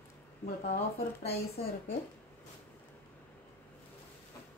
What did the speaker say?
உங்களுக்கு ஆஃபர் ப்ரைஸும் இருக்குது.